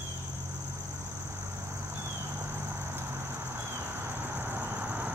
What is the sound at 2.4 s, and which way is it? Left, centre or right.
Vehicle, right.